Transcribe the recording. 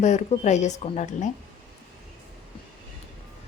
వరకు ఫ్రై చేసుకోండి అట్లనే.